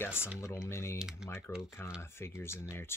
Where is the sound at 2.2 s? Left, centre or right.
Left.